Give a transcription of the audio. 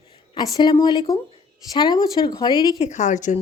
আসসালামু আলাইকুম। সারা বছর ঘরে রেখে খাওয়ার জন্য।